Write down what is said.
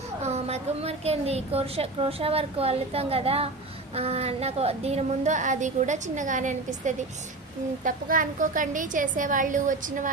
మగ్గం వర్క్ ఏంది, crochet work అల్లుతాం కదా, నాకు దీని ముందు అది కూడా చిన్నగానే అనిపిస్తుంది. తప్పుగా అనుకోకండి చేసేవాళ్ళు వచ్చిన.